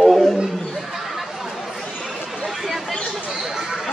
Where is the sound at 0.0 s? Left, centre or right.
Centre.